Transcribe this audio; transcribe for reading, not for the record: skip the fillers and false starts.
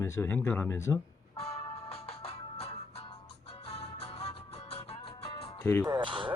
횡단하면서 대륙.